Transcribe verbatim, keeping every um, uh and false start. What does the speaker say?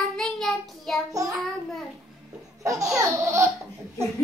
Anne yatacağım.